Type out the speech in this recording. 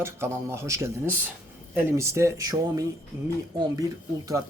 Kanalıma hoş geldiniz. Elimizde Xiaomi Mi 11 Ultra.